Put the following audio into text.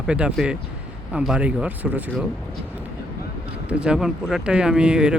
ধাপে ধাপে বাড়িঘর ছোটো ছোটো। তো জাপান পুরাটাই আমি।